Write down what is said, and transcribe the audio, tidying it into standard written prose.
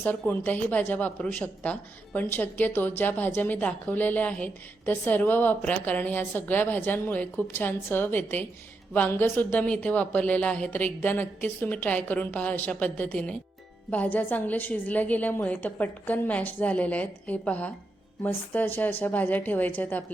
कोणत्याही भाज्या वापरू शकता, पण शक्यतो ज्या भाज्या मी दाखवलेल्या आहेत त्या सर्व वापरा, कारण ह्या सगळ्या भाज्यांमुळे खूप छान चव येते. वांगंसुद्धा मी इथे वापरलेलं आहे, तर एकदा नक्कीच तुम्ही ट्राय करून पहा अशा पद्धतीने. भाज्या चांगल्या शिजल्या गेल्यामुळे तर पटकन मॅश झालेल्या आहेत. हे पहा, मस्त अशा अशा भाज्या ठेवायच्या आहेत आपल्याला.